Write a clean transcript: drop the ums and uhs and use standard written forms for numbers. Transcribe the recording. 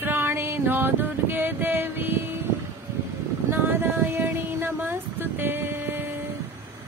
त्राणे नौ दुर्गे देवी नारायणी नमस्तुते।